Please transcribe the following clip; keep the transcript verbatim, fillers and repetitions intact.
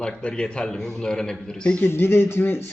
Olanakları yeterli mi? Bunu öğrenebiliriz. Peki dil eğitimi.